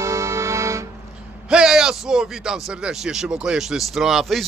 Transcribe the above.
Hej, a jasło, witam serdecznie, Szymon Konieczny, strona